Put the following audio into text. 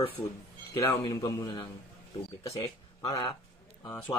Food, kailangan uminom ka muna ng tubig. Kasi, para